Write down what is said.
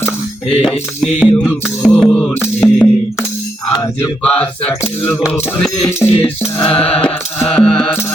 এই নিধুবনে আজ পাশা খেলবো রে শ্যাম।